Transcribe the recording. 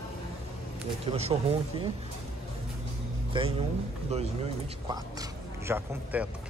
E aqui no showroom aqui tem um 2024, já com teto.